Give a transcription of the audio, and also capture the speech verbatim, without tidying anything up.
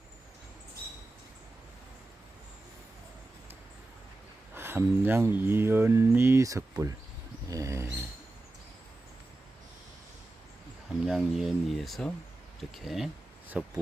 함양 이연리 석불. 예. 함양 이연리에서 이렇게 석불.